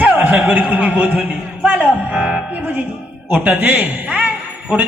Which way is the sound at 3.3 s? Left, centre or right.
Right.